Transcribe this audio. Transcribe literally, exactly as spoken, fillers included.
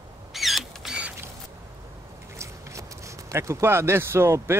Ecco qua adesso per